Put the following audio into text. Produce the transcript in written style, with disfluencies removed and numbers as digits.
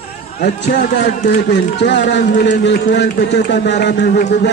अच्छा कट, लेकिन 4 रन मिलेंगे। पॉइंट पे चौका मारा महबूब।